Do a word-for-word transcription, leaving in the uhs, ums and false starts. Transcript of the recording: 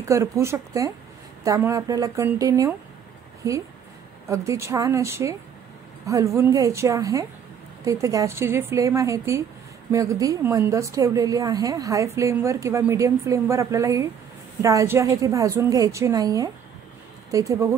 करपू शकते, त्यामुळे आपल्याला कंटिन्यू ही अगदी छान अशी हलवून घ्यायची आहे. तर इथे गॅसची जी फ्लेम आहे ती मी अगदी मंदच ठेवलेली आहे. हाय फ्लेमवर किंवा मीडियम फ्लेमवर आपल्याला ही डाळ जी आहे ती भाजून घ्यायची नाहीये. तर इथे बघू.